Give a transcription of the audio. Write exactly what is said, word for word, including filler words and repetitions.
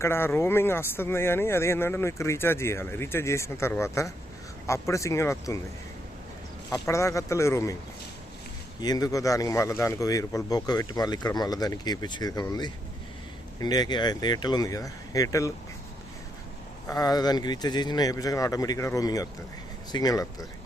ఇక్కడ రోమింగ్ వస్తుంది కానీ అదేంటంటే నువ్వు ఇక్కడ రీఛార్జ్ చేయాలి. రీఛార్జ్ చేసిన తర్వాత అప్పుడే సిగ్నల్ వస్తుంది, అప్పటిదాకా వస్తలేదు రోమింగ్. ఎందుకో దానికి మళ్ళీ దానికి వెయ్యి రూపాయలు బొక్క పెట్టి మళ్ళీ ఇక్కడ మళ్ళీ దానికి వేయించేది ఉంది. ఇండియాకి ఎంత ఎయిర్టెల్ ఉంది కదా, ఎయిర్టెల్ దానికి రీఛార్జ్ చేసిన వేయించగానే ఆటోమేటిక్గా రోమింగ్ వస్తుంది, సిగ్నల్ వస్తుంది.